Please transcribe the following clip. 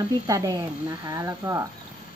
น้ำพริกตาแดงนะคะ แล้วก็